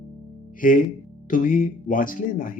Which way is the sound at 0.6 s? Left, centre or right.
Left.